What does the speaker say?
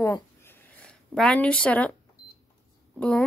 Brand new setup. Boom.